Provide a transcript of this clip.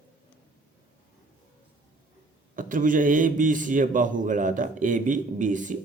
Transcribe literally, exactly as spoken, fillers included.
Tribhuja A B ಸಿಯ ಬಾಹುಗಳಾದ A B, B C.